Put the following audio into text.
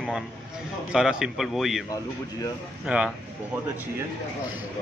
सामान सारा सिंपल वो ही है। आलू भुजिया। हाँ। बहुत अच्छी है।